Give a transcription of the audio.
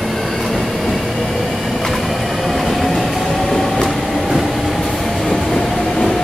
(no speech)